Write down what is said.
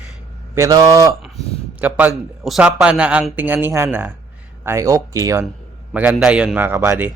Pero kapag usapan na ang ting-anihan na, ay okay yon. Maganda yon, mga kabady.